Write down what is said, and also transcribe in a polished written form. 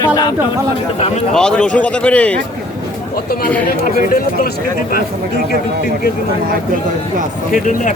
বাবা, রসুন কত করে? অত মাল 10 KG, 2 KG, 3 KG মাল। সেটা হলো।